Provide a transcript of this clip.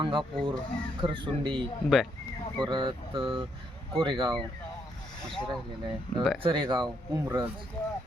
अंगापूर, खरसुंडी, परत कोरेगाव असे राहिलेले आहे. चरेगाव, उमरज.